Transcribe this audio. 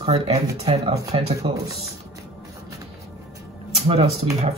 Card and the Ten of Pentacles. What else do we have?